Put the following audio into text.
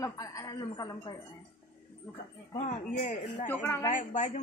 ᱟᱞᱚᱢ ᱠᱚᱭᱚᱜᱼᱟ᱾ ᱵᱟᱝ, ᱵᱟᱭ ᱡᱚᱢ᱾